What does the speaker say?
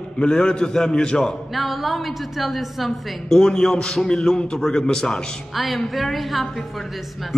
Më lejoni t'ju them një gjë. Now allow me to tell you something. Unë jam shumë i lumtur për këtë mesazh. I am very happy for this message.